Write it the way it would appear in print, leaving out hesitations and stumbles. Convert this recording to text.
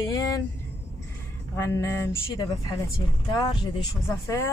غنمشي دابا في حالتي للدار، j'ai des choses à faire.